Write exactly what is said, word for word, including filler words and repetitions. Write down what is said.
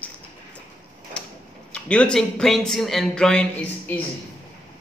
Do you think painting and drawing is easy?